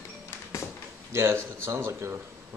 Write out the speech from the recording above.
Yeah, it sounds like a